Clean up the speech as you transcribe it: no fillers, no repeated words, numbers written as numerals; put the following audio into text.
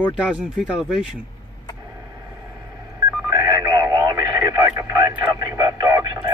4,000 feet elevation. Hang on, well, let me see if I can find something about dogs in that.